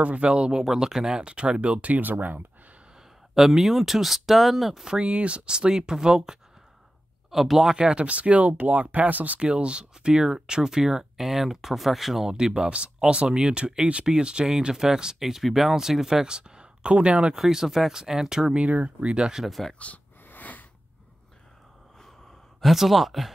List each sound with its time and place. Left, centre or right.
0.0 s speech: right
0.3 s speech: centre; by 2.4 s right
3.3 s speech: centre
4.8 s speech: right; by 7.7 s centre
7.7 s speech: right
9.4 s speech: right
18.7 s speech: right
19.4 s speech: centre
19.7 s speech: left
20.2 s a sound: left
22.6 s speech: centre